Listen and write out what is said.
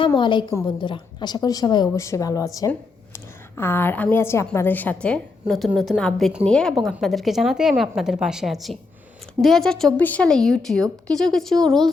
আসসালামু আলাইকুম বন্ধুরা, আশা করি সবাই অবশ্যই ভালো আছেন। আর আমি আছি আপনাদের সাথে নতুন নতুন আপডেট নিয়ে এবং আপনাদেরকে জানাতে আমি আপনাদের পাশে আছি। 2024 সালে ইউটিউব কিছু কিছু রুলস।